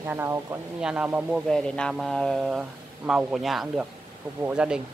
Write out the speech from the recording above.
Nhà nào có những nhà nào mà mua về để làm màu của nhà cũng được, phục vụ gia đình.